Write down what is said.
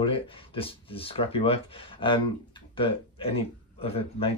It, just scrappy work. But any other major